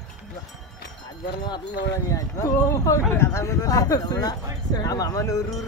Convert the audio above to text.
आज बरं आपलं जवळ नाही आज. हो, काय सांगत होते? हा मामा.